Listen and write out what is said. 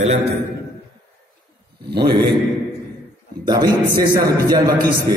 Adelante. Muy bien. David César Villalba Quispe.